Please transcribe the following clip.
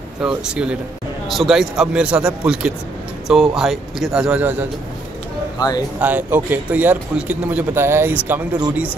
तो see you later. So guys, अब मेरे साथ है पुलकित। तो हाय पुलकित, आ जाओ आ जाओ आ जाओ। हाय। हाय, ओके। तो यार पुलकित ने मुझे बताया है he is coming to Roadies.